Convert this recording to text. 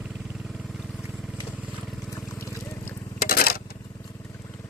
(no speech)